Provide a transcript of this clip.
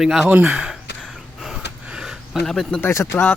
Ahon. Malapit na tayo sa truck.